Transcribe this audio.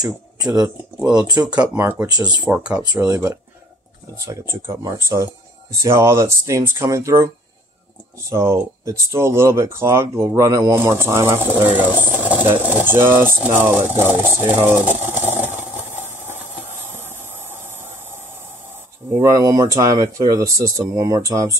To the 2 cup mark, which is 4 cups really, but it's like a 2 cup mark. So you see how all that steam's coming through? So it's still a little bit clogged. We'll run it one more time after. There it goes. That just now let go. You see how it, so we'll run it one more time and clear the system one more time.